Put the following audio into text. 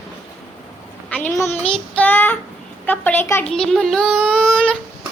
आणि मम्मी तर कपडे काढली म्हणून.